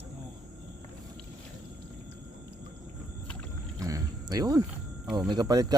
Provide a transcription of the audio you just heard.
Ayun. Oh, may kapalit ka.